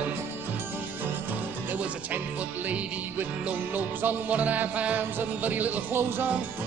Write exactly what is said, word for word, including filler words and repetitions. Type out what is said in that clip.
There was a ten-foot lady with no nose on, one and a half arms and very little clothes on.